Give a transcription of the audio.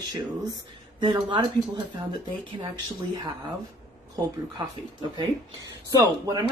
Issues, then a lot of people have found that they can actually have cold brew coffee, okay? So what I'm